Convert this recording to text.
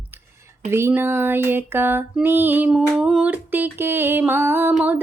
వినాయక నీ మూర్తికే మా.